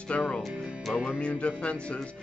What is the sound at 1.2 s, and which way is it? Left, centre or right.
Music, left.